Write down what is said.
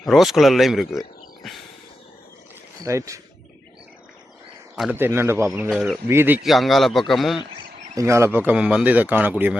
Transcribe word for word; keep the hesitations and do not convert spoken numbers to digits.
Rose கலர்லேயும் இருக்குது. Right, அடுத்து என்னென்னு பார்ப்போம். இங்க வீதிக்கு அங்கால பக்கமும் இங்கால பக்கமும் வந்து இதை காணக்கூடிய.